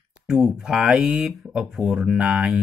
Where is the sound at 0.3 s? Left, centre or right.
Centre.